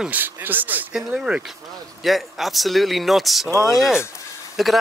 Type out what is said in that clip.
Just in Limerick. Yeah, absolutely nuts. Oh yeah. Look at that.